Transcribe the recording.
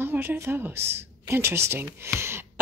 What are those? Interesting.